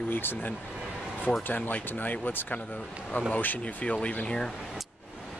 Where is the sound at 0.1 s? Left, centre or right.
Left.